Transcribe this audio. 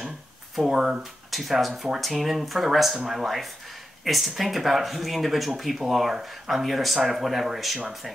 For 2014 and for the rest of my life is to think about who the individual people are on the other side of whatever issue I'm thinking.